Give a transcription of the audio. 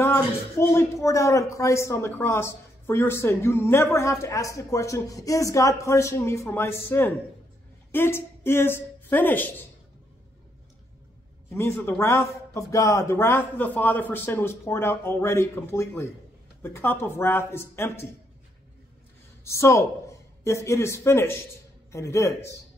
God was fully poured out on Christ on the cross for your sin. You never have to ask the question, is God punishing me for my sin? It is finished. It means that the wrath of God, the wrath of the Father for sin was poured out already completely. The cup of wrath is empty. So, if it is finished, and it is,